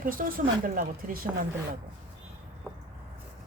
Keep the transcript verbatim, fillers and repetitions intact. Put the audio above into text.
그 소스 만들라고, 드레싱 만들라고.